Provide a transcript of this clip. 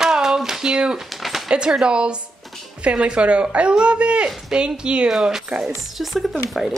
Oh, cute. It's her dolls. Family photo. I love it. Thank you. Guys, just look at them fighting.